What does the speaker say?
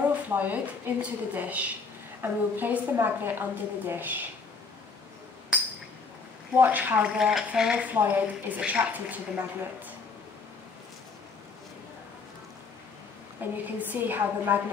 Ferrofluid into the dish, and we will place the magnet under the dish. Watch how the ferrofluid is attracted to the magnet. And you can see how the magnet